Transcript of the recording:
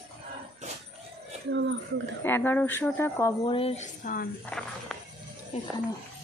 1100টা কবরের স্থান এখানে।